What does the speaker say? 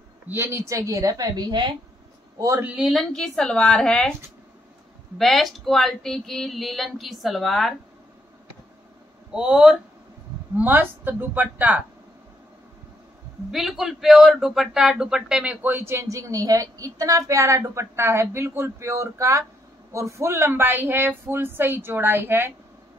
ये नीचे घेरे पे भी है और लीलन की सलवार है, बेस्ट क्वालिटी की लीलन की सलवार और मस्त दुपट्टा, बिल्कुल प्योर दुपट्टा, दुपट्टे में कोई चेंजिंग नहीं है, इतना प्यारा दुपट्टा है, बिल्कुल प्योर का और फुल लंबाई है, फुल सही चौड़ाई है।